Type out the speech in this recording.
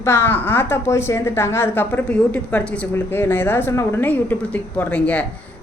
இப்போ ஆத்தா போய் சேர்ந்துட்டாங்க. அதுக்கப்புறம் இப்போ யூடியூப் கிடச்சிக்கிச்சு உங்களுக்கு. நான் ஏதாவது சொன்னால் உடனே யூடியூப்பில் தூக்கி போடுறீங்க.